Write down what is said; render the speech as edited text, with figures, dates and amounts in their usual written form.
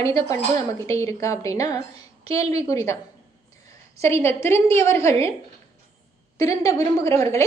மனித பண்பு நம்மக்கிட்ட இருக்கா அப்படின்னா கேள்விக்குறிதான். சரி, இந்த திருந்தியவர்கள், திருந்த விரும்புகிறவர்களை.